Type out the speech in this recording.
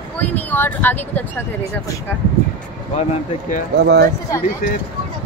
कोई नहीं, और आगे कुछ अच्छा करेगा पक्का। Bye ma'am, take care. Bye bye. Be safe.